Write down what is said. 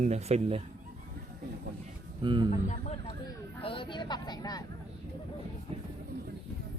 เลยฟินเลย อืม มันจะมืดนะพี่ เออ พี่ไปปรับแสงได้